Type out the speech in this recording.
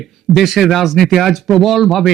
দেশের রাজনীতি আজ প্রবলভাবে।